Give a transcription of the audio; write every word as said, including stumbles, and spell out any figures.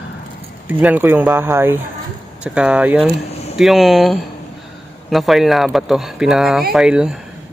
Tignan ko yung bahay. Tsaka yun. Ito yung na-file na bato. Pina-file.